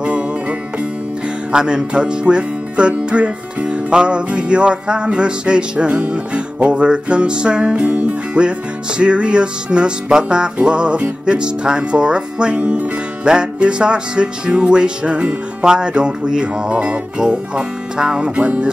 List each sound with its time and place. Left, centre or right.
0.0 s music: right